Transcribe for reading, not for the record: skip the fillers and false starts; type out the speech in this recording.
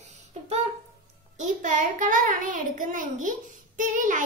ഇപ്പം ഈ പേൾ കളറാണ് എടുക്കുന്നതെങ്കിൽ ഇത്തിരി.